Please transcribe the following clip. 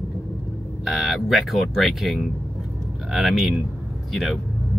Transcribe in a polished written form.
Record-breaking, and I mean, you know,